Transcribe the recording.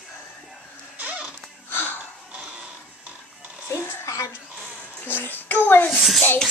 See, I had go and stay.